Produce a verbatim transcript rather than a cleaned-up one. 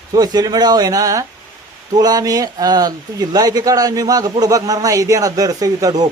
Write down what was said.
Social media आहे ना, तुला मी अं, तुझी लायकी काढायला मी मागं पुढे बघणार नाही. देणार दर सविता ढोप.